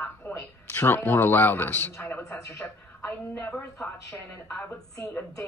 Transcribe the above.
Point. Trump won't allow this. In China with censorship. I never thought, Shannon, I would see a day.